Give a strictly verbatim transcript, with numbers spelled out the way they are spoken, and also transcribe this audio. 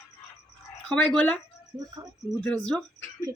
ખવાય ગોલા? ઉધરસ જો.